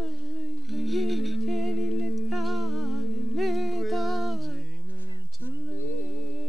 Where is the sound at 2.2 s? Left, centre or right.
Centre.